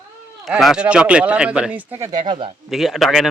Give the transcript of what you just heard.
হ্যাঁ, এটার আবার ওলান চকলেট একবারে। নিচ থেকে দেখা যায়। দেখি একটু আগে।